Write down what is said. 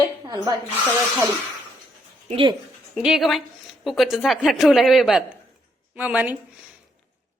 आणि बाकीचं सगळं खाली. घे घे ग माय, कुकरच्या झाकणात ठेवलाय वे भात ममानी.